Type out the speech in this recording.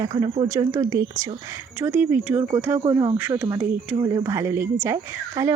এখনও পর্যন্ত দেখছো। যদি ভিডিওর কোথাও কোনো অংশ তোমাদের একটু হলেও ভালো লেগে যায় তাহলে।